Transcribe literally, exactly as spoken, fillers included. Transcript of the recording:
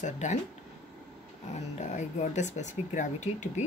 Are done, and I got the specific gravity to be.